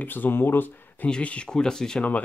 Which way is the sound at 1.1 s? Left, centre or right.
Centre.